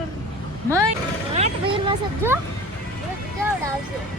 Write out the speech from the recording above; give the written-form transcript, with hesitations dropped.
8 બજરમાં જો આવશે.